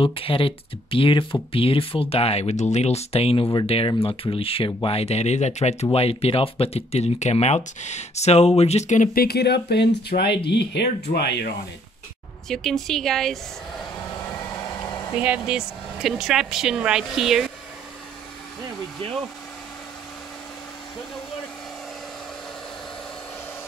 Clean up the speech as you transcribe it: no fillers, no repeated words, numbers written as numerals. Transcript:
Look at it, the beautiful, beautiful dye with the little stain over there. I'm not really sure why that is. I tried to wipe it off, but it didn't come out. So we're just gonna pick it up and try the hair dryer on it. As you can see, guys, we have this contraption right here. There we go. Gonna work.